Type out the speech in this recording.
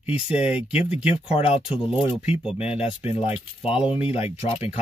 He said, give the gift card out to the loyal people, man. That's been like following me, like dropping